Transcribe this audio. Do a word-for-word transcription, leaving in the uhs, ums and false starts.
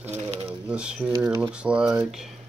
Uh, this here looks like.